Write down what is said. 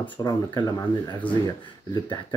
بسرعة ونتكلم عن الأغذية اللي بتحتاج.